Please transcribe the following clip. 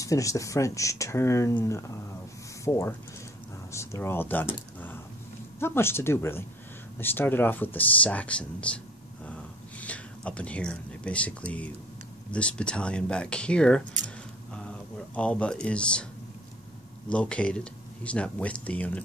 Finished the French turn 4, so they're all done. Not much to do, really. I started off with the Saxons up in here, and they basically, this battalion back here, where Alba is located. He's not with the unit.